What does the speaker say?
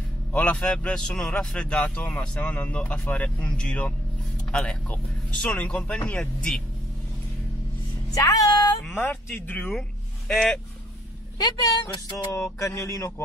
Ho la febbre, sono raffreddato, ma stiamo andando a fare un giro a Lecco. Sono in compagnia di Ciao! Marty Drew e Pepe! Questo cagnolino qua.